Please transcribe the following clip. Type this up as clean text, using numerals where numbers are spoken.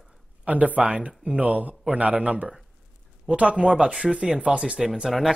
Undefined, null, or not a number. We'll talk more about truthy and falsy statements in our next